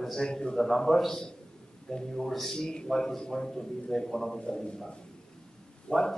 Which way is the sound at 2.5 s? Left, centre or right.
Centre.